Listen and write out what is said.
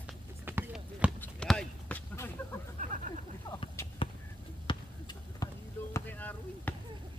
Ay! Ang kay Arwin.